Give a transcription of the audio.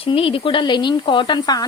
ఇది కూడా linen cotton.